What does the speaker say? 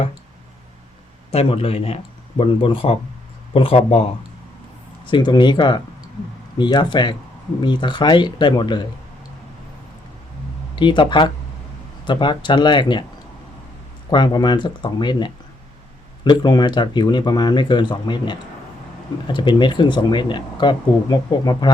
ได้หมดเลยนะฮะบนขอบบ่อ ซึ่งตรงนี้ก็ มีหญ้าแฝกมีตะไคร้ได้หมดเลย ที่ตะพักชั้นแรกเนี่ย กว้างประมาณสัก2 เมตรเนี่ย ลึกลงมาจากผิวเนี่ยประมาณไม่เกิน2 เมตรเนี่ย อาจจะเป็นเมตรครึ่ง2 เมตรเนี่ยก็ปลูกพวกมะพร้าว